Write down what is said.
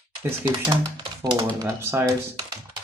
Description for websites.